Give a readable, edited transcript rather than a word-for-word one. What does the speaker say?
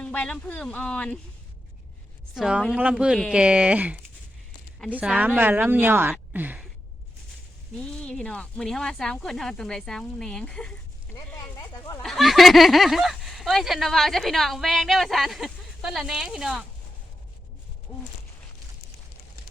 นึ่งใบลำพืมอ่อน สองลำพืนแก่ อันที่ สามใบลำยอด นี่พี่น้องมื้อนี้เข้ามาสามคนเฮาตรงไดสามแหนง แม่แบงได้แต่ก็ละ โอ้ยฉันเบาๆจ้ะพี่น้องแบงได้ว่าฉันคนละแหนงพี่น้อง